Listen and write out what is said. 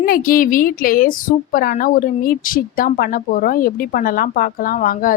இன்றைக்கி வீட்டிலையே சூப்பரான ஒரு மீட் ஷேக் தான் பண்ண போகிறோம். எப்படி பண்ணலாம் பார்க்கலாம் வாங்க.